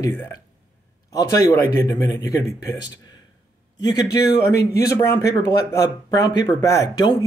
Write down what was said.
Do that. I'll tell you what I did in a minute. You're going to be pissed. You could do, I mean, use a brown paper bag. Don't